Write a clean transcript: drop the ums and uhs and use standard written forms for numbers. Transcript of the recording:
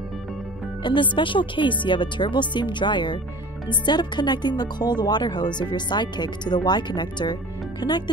In the special case you have a TurboSteam dryer, instead of connecting the cold water hose of your Sidekick to the Y connector, connect the